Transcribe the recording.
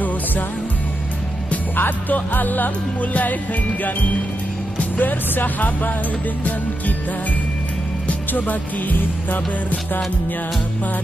Dosa atau alam mulai enggan bersahabat dengan kita? Coba kita bertanya.